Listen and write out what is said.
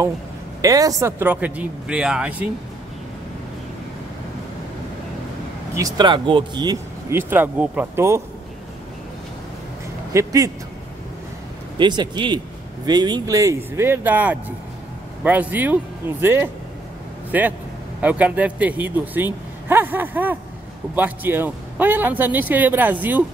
Essa troca de embreagem que estragou aqui, estragou o platô. Repito, esse aqui veio em inglês, verdade. Brasil com Z, certo? Aí o cara deve ter rido assim, hahaha, o Bastião. Olha lá, não sabe nem escrever Brasil.